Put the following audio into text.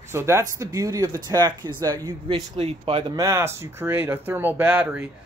So that's the beauty of the tech, is that you basically, by the mass, you create a thermal battery.